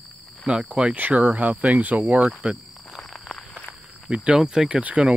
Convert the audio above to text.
Not quite sure how things will work, but we don't think it's going to